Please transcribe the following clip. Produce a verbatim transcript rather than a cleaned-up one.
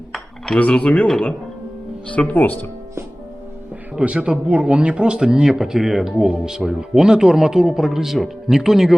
Ви зрозуміли, так? Да? Все просто. То есть этот бур, он не просто не потеряет голову свою, он эту арматуру прогрызет. Никто не говорит,